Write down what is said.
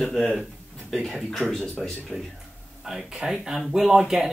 At the big heavy cruisers, basically. Okay, and will I get an